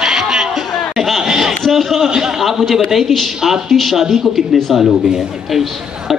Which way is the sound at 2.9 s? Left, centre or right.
Centre.